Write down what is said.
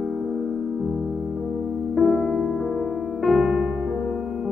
(no speech)